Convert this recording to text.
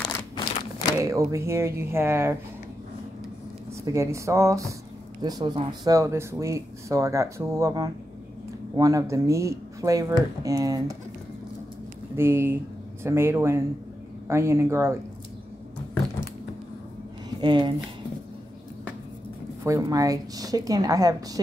Okay, over here you have spaghetti sauce. This was on sale this week, so I got two of them. One of the meat flavor and the tomato and onion and garlic. And for my chicken, I have chicken.